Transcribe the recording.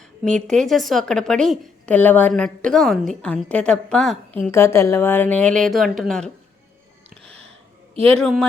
మీ తేజస్సు అక్కడ పడి తెల్లవారినట్టుగా ఉంది, అంతే తప్ప ఇంకా తెల్లవారనే లేదు అంటున్నారు. ఎరుమ.